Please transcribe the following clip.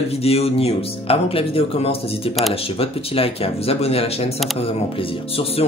Vidéo news. Avant que la vidéo commence, n'hésitez pas à lâcher votre petit like et à vous abonner à la chaîne, ça ferait vraiment plaisir. Sur ce,